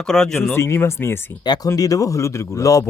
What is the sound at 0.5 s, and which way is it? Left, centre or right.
Speech, left.